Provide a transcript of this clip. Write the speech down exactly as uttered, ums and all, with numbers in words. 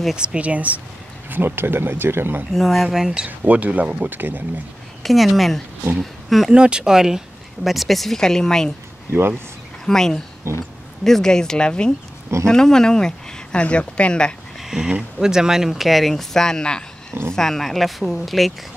Experience. You've not tried a Nigerian man. No, I haven't. What do you love about Kenyan men? Kenyan men. Mm, not all, but specifically mine. Yours? Mine. This guy is loving. Na mwanaume anajua kupenda. Huyu jamani mcaring sana sana. Alafu like.